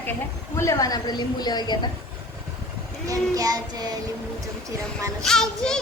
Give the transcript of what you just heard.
કે હે હું લેવાના? આપણે લીંબુ લેવા ગયા હતા. કેમ કે આજે લીંબુ ચમચી રમવાનું છે.